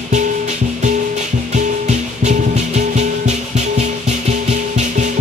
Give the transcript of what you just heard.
(no speech)